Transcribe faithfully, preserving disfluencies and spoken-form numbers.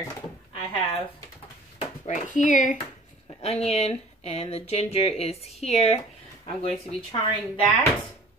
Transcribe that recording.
I have right here my onion and the ginger is here. I'm going to be charring that.